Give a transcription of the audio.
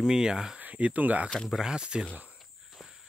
Kimia itu nggak akan berhasil.